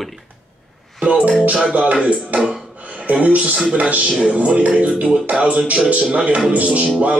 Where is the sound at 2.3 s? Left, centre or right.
Right.